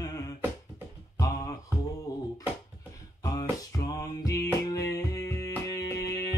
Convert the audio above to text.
Our hope, our strong deliverer.